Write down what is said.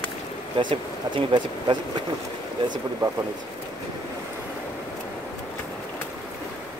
Besi, I think besi, besi, besi pudi bakoni.